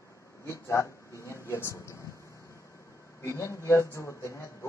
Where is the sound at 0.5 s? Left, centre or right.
Left.